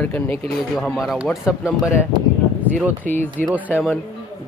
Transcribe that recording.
करने के लिए जो हमारा व्हाट्सअप नंबर है 0307।